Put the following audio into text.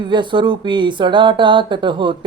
दिव्य स्वरूपी सडा टाकत होते.